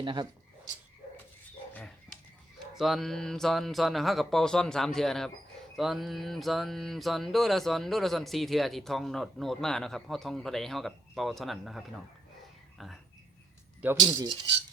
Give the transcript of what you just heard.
นะครับ ซอนซอนซอนนะครับกับเป่าซอนสามเทือนะครับซอนซอนซอนโดละซอนโดละซอนสี่เทือที่ท่องโน้ตมานะครับเฮาท่องเท่าใดเฮากับเป่าเท่านั้นนะครับ พี่น้อง เดี๋ยวพิมพ์สิ